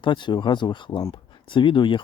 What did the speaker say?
Газових ламп. Це відео є.